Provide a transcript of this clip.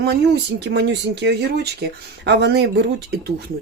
Манюсінькі, манюсінькі огірочки, а вони беруть і тухнуть.